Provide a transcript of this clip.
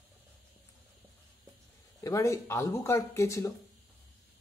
এবার এই আলবুকার্ক কে ছিল?